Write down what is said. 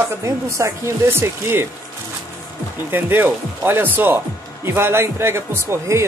Dentro de um saquinho desse aqui, entendeu? Olha só, e vai lá e entrega pros correios.